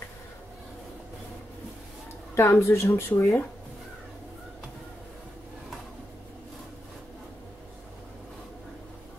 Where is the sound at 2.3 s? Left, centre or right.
Left.